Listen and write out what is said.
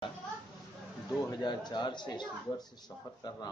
2004 से शुगर से सफ़र कर रहा।